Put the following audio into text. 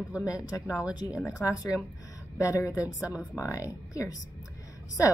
Implement technology in the classroom better than some of my peers. So.